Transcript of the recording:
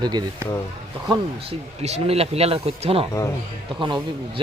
ঢুকিয়ে দিত। তখন সেই কৃষ্ণলীলা ফিলালা করতো না, তখন।